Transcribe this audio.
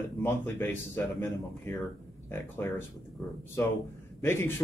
Monthly basis at a minimum here at Claris with the group. So making sure.